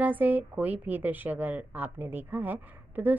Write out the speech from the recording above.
तरह से कोई भी दृश्य अगर आपने देखा है तो।